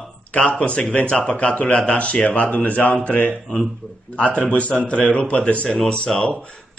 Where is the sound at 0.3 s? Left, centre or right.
Left.